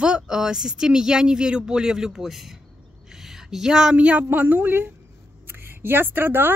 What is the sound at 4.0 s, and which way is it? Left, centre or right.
Speech, right.